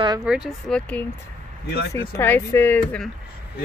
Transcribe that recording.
We're just looking to see prices and.